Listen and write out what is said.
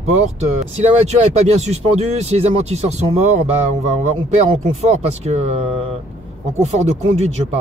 Porte. Si la voiture n'est pas bien suspendue, si les amortisseurs sont morts, bah on perd en confort parce que en confort de conduite, je parle.